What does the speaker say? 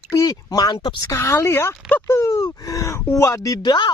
Mantap sekali ya. Wadidaw.